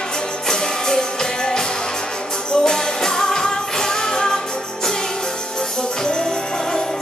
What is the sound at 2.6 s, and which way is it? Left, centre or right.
Music, centre.